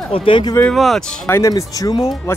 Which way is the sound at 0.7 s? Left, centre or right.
Centre.